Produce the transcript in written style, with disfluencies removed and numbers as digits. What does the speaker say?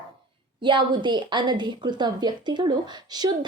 ಯಾವುದೇ ಅನಧಿಕೃತ ವ್ಯಕ್ತಿಗಳು ಶುದ್ಧ.